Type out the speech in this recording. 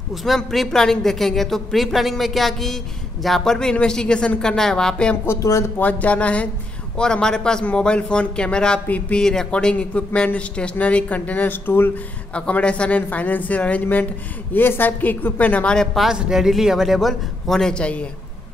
उसमें हम pre planning देखेंगे। तो प्री प्लानिंग में क्या कि जहाँ पर भी इन्वेस्टिगेशन करना है वहाँ पे हमको तुरंत पहुँच जाना है और हमारे पास mobile phone, camera, PP, recording equipment, stationery, container, stool, accommodation and financial arrangement, ये सब के इक्विपमेंट हमारे पास रेडीली अवेलेबल होने चाहिए।